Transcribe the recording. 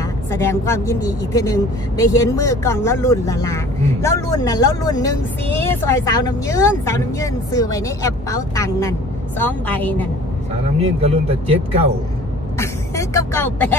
แสดงความยินดีอีกเทื่อหนึ่ง ได้เห็นมือกล้องแล้วลุ้นละล่ะ แล้วลุ้นน่ะ แล้วลุ้น 14 ซอยสาวน้ำยืน สาวน้ำยืนซื้อไว้ในแอปเป๋าตังค์นั่น สองใบนั่น สาวน้ำยืนก็ลุ้นแต่ 79 กับ 98